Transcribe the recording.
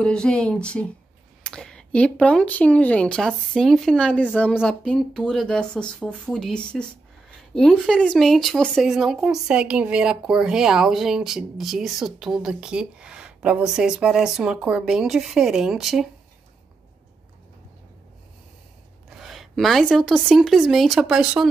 Gente. E prontinho, gente. Assim finalizamos a pintura dessas fofurices. Infelizmente, vocês não conseguem ver a cor real, gente, disso tudo aqui. Pra vocês parece uma cor bem diferente. Mas eu tô simplesmente apaixonada.